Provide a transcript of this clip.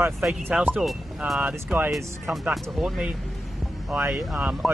Right, fakie tailstall. This guy has come back to haunt me. I